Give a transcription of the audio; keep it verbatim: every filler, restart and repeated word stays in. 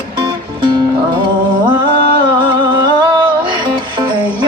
Oh, hey.